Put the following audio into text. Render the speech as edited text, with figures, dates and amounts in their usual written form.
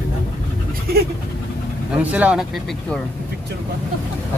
Ayun sila, oh, nagpipicture. Picture pa.